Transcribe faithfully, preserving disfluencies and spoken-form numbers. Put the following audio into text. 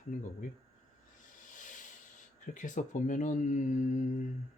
하는 거고요. 그렇게 해서 보면은.